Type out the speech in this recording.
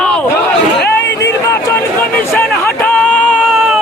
এই নির্বাচন কমিশন হটাও।